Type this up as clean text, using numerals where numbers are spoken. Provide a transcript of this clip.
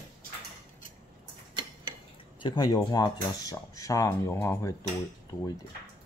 这块油花比较少，沙朗油花会多一点。